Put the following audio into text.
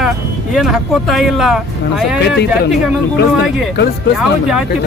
ಏನು ಹಾಕೋತಾ ಇಲ್ಲ. ಆಯಾ ಜಾತಿಗೆ ಅನುಗುಣವಾಗಿ ಯಾವ ಜಾತಿ.